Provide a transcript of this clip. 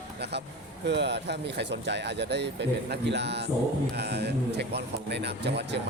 นะครับ เพื่อถ้ามีใครสนใจอาจจะได้ไปเป็นนักกีฬา เทคบอลของในนามจังหวัดเชียงใหม่